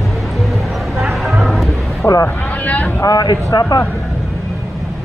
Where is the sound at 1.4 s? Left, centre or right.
Centre.